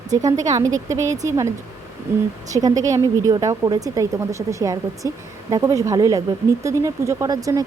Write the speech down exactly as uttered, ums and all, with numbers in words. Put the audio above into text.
যেখান থেকে আমি দেখতে পেয়েছি, মানে সেখান থেকেই আমি ভিডিওটাও করেছি, তাই তোমাদের সাথে শেয়ার করছি। দেখো বেশ ভালোই লাগবে নিত্যদিনের পুজো করার জন্য।